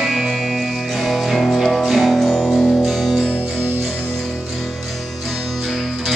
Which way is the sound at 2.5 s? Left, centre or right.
Left.